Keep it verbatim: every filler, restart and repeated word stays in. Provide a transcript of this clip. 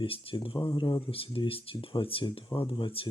двісті два градуси, двісті двадцять два, двадцять.